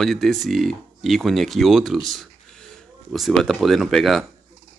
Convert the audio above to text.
Onde ter esse ícone aqui, outros, você vai estar podendo pegar.